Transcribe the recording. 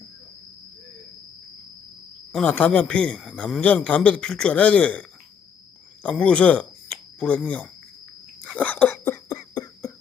나 담배 안 피. 남자는 담배도 필 줄 알아야 돼. 딱 물고서 불었냐.